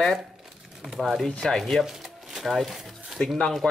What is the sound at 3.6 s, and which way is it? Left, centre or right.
Speech, left.